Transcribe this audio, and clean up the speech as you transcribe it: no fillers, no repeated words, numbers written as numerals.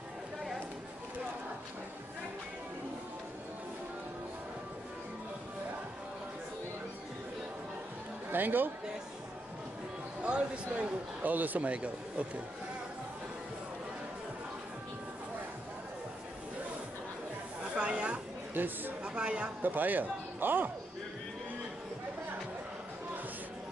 Mango? Yes. All this mango. All this mango. Okay. Papaya. This? Papaya. Papaya. Ah.